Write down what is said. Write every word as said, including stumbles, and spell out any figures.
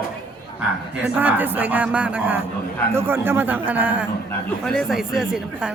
ทางเท เป็นภาพที่สวยงามมากนะคะ ทุกคนก็มาทำอาณาไม่ได้ใส่เสื้อสีน้ำตาล.